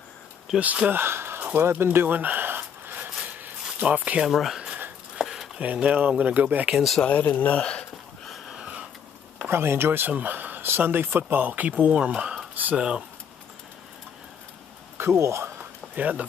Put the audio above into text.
Just what I've been doing off camera. And now I'm going to go back inside and probably enjoy some Sunday football, keep warm. So, cool. Yeah, the